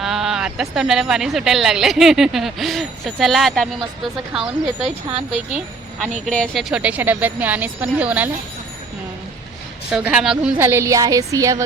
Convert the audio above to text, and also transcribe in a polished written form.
आताच तोंडाला पाणी सुटायला लागले. सो चला, आता आम्ही मस्त असं खाऊन घेतोय छानपैकी आणि इकडे अशा छोट्याशा डब्यात मी अनिस पण घेऊन आला. सो घामाघूम झालेली आहे सिया.